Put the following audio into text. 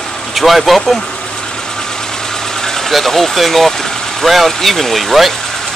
You drive up them, you got the whole thing off the ground evenly, right?